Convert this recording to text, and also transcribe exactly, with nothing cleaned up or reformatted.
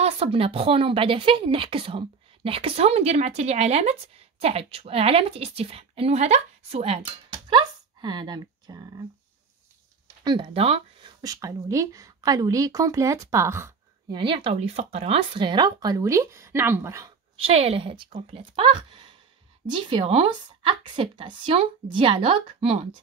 صبنا pronom بعد فعل نعكسهم نعكسهم ندير مع التالي علامة تعجب، علامة استفهام، انه هذا سؤال. خلاص، هذا مكان. من بعد واش قالوا لي؟ قالوا لي complète par، يعني عطاو لي فقره صغيرة وقالوا لي نعمرها. شايله هذه complète par différence، acceptation، dialogue، monde.